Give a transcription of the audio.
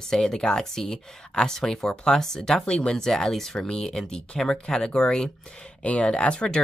Say the Galaxy S24 Plus definitely wins it, at least for me, in the camera category. And as for